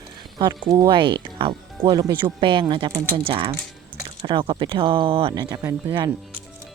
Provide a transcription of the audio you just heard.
ทอดกล้วย เอากล้วยลงไปชุบแป้งนะจ๊ะเพื่อนๆจ๋า เราก็ไปทอดนะจ๊ะเพื่อนๆ